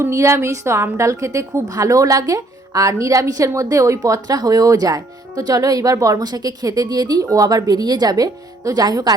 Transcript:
নিরামিষ তো আমডাল খেতে খুব ভালোও লাগে, আর নিরামিষের মধ্যে ওই পথটা হয়েও যায়। তো চলো এইবার বরমশাইকে খেতে দিয়ে দিই, ও আবার বেরিয়ে যাবে। তো যাই হোক।